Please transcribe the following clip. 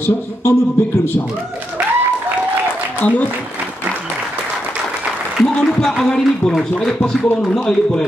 अनुप विक्रम शाह। अनुप, म अनुपलाई अगाडि नै बोलाउँछु, अहिले पछि बोलाउनुहुन्न, अहिले बोलाइ।